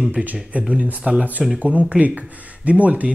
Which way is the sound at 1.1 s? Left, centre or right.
Right.